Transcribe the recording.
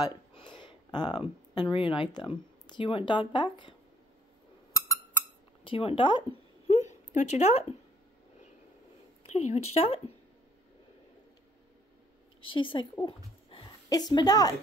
And reunite them. Do you want Dot back? Do you want Dot? Hmm? You want your Dot? You want your Dot? She's like, oh, it's my Dot.